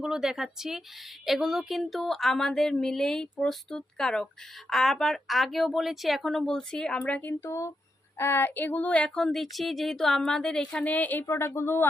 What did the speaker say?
গুলো দেখাচ্ছি, এগুলো কিন্তু আমাদের মিলেই প্রস্তুতকারক। আবার আগেও বলেছি, এখনও বলছি, আমরা কিন্তু এগুলো এখন দিচ্ছি যেহেতু আমাদের এখানে এই প্রোডাক্টগুলো।